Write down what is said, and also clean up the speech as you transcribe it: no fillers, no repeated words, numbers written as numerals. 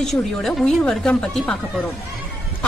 ஆத்திச்சூடியோட உயிர் வர்க்கம் பத்தி பார்க்க போறோம்.